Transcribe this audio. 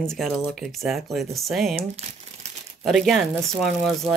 It's got to look exactly the same. But again, this one was